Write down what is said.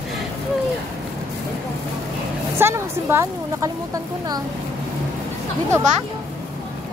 Saan ang simbahan nyo? Nakalimutan ko na. Dito ba?